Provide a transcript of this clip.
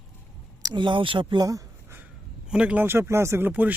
লাল শাপলা, অনেক লাল শাপলা আছে, এগুলো।